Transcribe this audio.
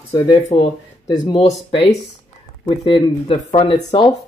So therefore, there's more space within the front itself.